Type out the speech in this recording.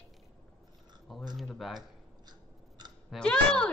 All the way near the back. Dude!